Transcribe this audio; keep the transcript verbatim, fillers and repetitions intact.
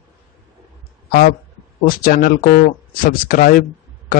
आप उस चैनल को सब्सक्राइब।